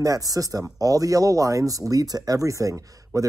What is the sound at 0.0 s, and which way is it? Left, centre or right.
Speech, right.